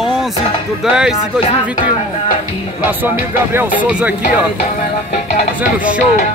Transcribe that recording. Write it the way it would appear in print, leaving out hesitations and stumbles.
11/10/2021. Nosso amigo Gabriel Souza aqui, ó, fazendo show.